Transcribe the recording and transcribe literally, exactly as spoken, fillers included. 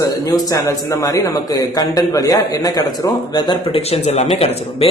News channels, இந்த மாதிரி நமக்கு கண்டென்ட் வழியா என்ன கிடைச்சிரும்? வெதர் ப்ரிடிக்ஷன்ஸ் எல்லாமே கிடைச்சிரும்.